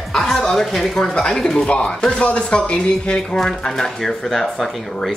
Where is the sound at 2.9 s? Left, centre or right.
Centre.